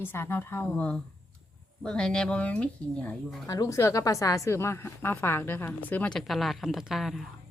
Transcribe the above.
อีสานเท่า บ่ เบิ่งให้แน่บ่มันมีขี้เหนียวอยู่บ่ ๆลุงเสือกับภาษาซื้อมาฝากเด้อค่ะ ซื้อมาจากตลาดคำตะกร้านะคะ